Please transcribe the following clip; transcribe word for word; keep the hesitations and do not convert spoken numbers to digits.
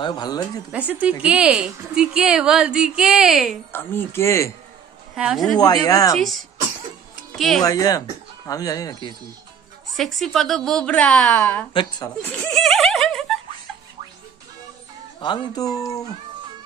ভালো লাগছে তো। वैसे তুই কে? তুই কে বল, তুই কে? আমি কে? হ্যাঁ, আমার সাথে Who I video am? করছিস কে? Who I am? আমি জানি না কে তুই। সেক্সি পদ বোবরা। ধ্যাৎ শালা। আমি তো।